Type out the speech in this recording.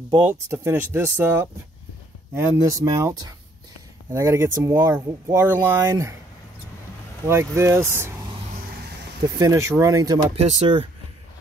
Bolts to finish this up and this mount. And I got to get some water line like this to finish running to my pisser.